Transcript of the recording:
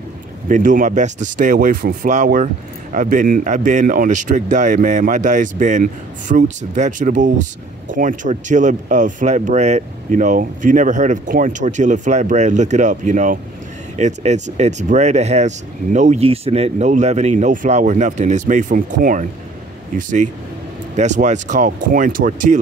Been doing my best to stay away from flour. I've been on a strict diet, man. My diet's been fruits, vegetables, corn tortilla flatbread. You know, if you never heard of corn tortilla flatbread, look it up, you know. It's bread that has no yeast in it, no leavening, no flour, nothing. It's made from corn, you see. That's why it's called corn tortilla.